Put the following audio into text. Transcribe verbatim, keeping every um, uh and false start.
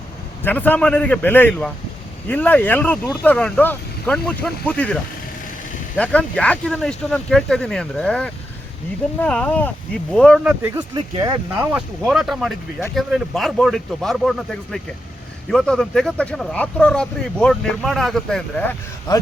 ಜನಸಾಮಾನ್ಯರಿಗೆ ಬೆಲೆ ಇಲ್ವಾ? ಇಲ್ಲ ಎಲ್ಲರೂ ದುಡ್ಡು ತಗೊಂಡು ಕಣ್ಣು ಮುಚ್ಕೊಂಡು ಕೂತಿದ್ದೀರಾ? ಯಾಕಂದ್ರೆ ಯಾಕೆ ಇದನ್ನ ಇಷ್ಟು ನಾನು ಕೇಳ್ತಾ ಇದ್ದೀನಿ ಅಂದ್ರೆ, ಇದನ್ನ ಈ ಬೋರ್ಡ್ನ ತೆಗಿಸ್ಲಿಕ್ಕೆ ನಾವು ಅಷ್ಟು ಹೋರಾಟ ಮಾಡಿದ್ವಿ. ಯಾಕೆಂದ್ರೆ ಇಲ್ಲಿ ಬಾರ್ ಬೋರ್ಡ್ ಇತ್ತು, ಬಾರ್ ಬೋರ್ಡ್ನ ತೆಗಿಸ್ಲಿಕ್ಕೆ. ಇವತ್ತು ಅದನ್ನ ತೆಗೆದ ತಕ್ಷಣ ರಾತ್ರೋರಾತ್ರಿ ಈ ಬೋರ್ಡ್ ನಿರ್ಮಾಣ ಆಗುತ್ತೆ ಅಂದ್ರೆ.